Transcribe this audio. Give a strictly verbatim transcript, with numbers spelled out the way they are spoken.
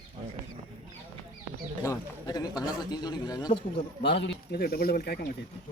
तुम्ही पन्नासला तीन जोडी घेऊन खूप झालं. बारा जोडी. डबल डबल काय कामाचे?